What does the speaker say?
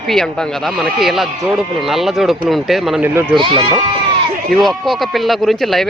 అంటాం కదా, మనకి ఇలా జోడుపులు, నల్ల జోడుపులు ఉంటే మనం నెల్లూరు జోడుపులు అంటాం. ఇవి ఒక్కొక్క పిల్ల గురించి లైవ్.